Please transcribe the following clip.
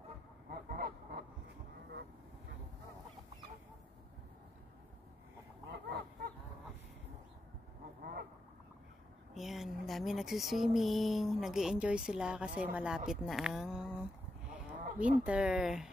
Yan, dami nagsiswimming, nag-e-enjoy sila kasi malapit na ang winter.